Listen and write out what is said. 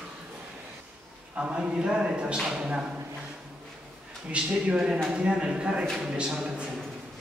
Amaiera eta hastapena. Misterioaren atean elkarrekin besarkatzen.